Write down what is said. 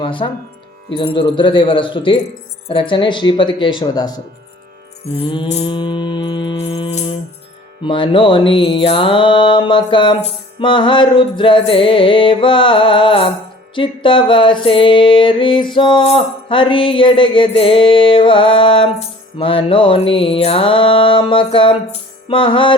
ಶ್ರೀನಿವಾಸ. ಇದೊಂದು ರುದ್ರದೇವರ ಸ್ತುತಿ, ರಚನೆ ಶ್ರೀಪತಿ ಕೇಶವದಾಸರು. ಮನೋನಿಯಾಮಕ ಮಹಾರುದ್ರದೇವ, ಚಿತ್ತವ ಸೇರಿಸೋ ಹರಿಯೆಡೆಗೆ ದೇವ. ಮನೋನಿಯಾಮಕ.